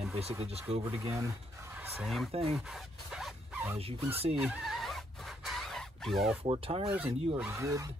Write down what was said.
And basically just go over it again. Same thing. As you can see, do all four tires and you are good.